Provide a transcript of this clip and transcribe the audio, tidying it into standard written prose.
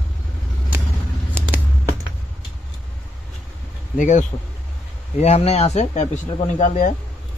देखिए दोस्तों, ये हमने यहाँ से कैपेसिटर को निकाल दिया है।